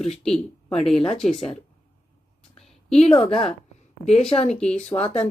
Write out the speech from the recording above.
దృష్టి పడేలా చేశారు. ఈలోగా దేశానికి